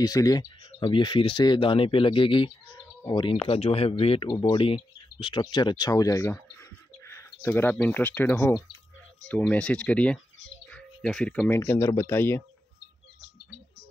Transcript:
इसीलिए अब ये फिर से दाने पे लगेगी और इनका जो है वेट और बॉडी स्ट्रक्चर अच्छा हो जाएगा। तो अगर आप इंटरेस्टेड हो तो मैसेज करिए या फिर कमेंट के अंदर बताइए।